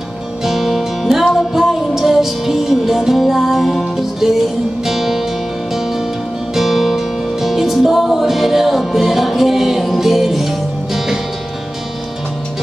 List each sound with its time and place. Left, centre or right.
0.4 s music: centre